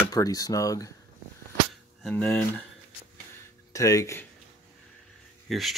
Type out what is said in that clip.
Pretty snug. And then take your